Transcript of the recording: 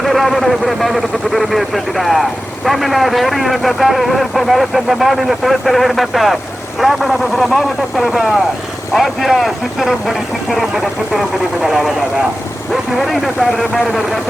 ராமநாதபுரம் மாவட்டத்துக்கு பெருமையை சேர்த்தினார். தமிழ்நாடு ஒருங்கிணைந்த கால வளர்ப்பு நலச்சங்க மாநில துணைத் தலைவர் மற்றும் ராமநாதபுரம் மாவட்ட தலைவர் ஆர்ஜிஆர் சித்திரங்குடி சித்திரங்குடி சித்திரங்குடி முதலாவதாக ஓட்டி வருகின்ற சாரதி மாணவர்.